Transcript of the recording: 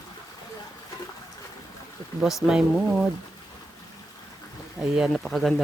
It boosts my mood. Ayan, napakaganda.